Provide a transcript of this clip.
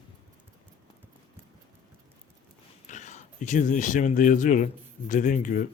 İkinizin işlemini de yazıyorum. Dediğim gibi.